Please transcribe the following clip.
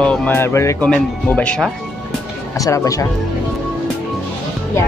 Ma-recommend mo ba siya? Masarap ba siya? Yes.